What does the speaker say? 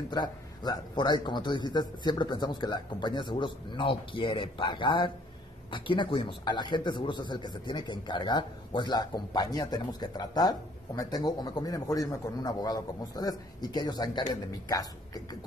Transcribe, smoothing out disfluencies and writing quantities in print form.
Entra? O sea, por ahí, como tú dijiste, siempre pensamos que la compañía de seguros no quiere pagar. ¿A quién acudimos? ¿Al agente de seguros es el que se tiene que encargar? ¿O es la compañía tenemos que tratar? ¿O me conviene mejor irme con un abogado como ustedes y que ellos se encarguen de mi caso?